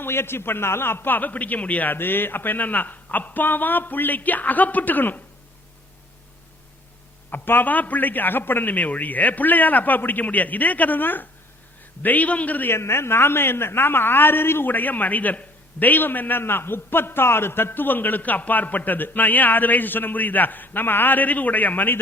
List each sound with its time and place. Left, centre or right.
0.0 s speech: left
7.3 s a man's voice: left
12.7 s speech: left